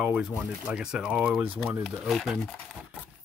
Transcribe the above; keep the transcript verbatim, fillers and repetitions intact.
Always wanted, like I said, always wanted to open.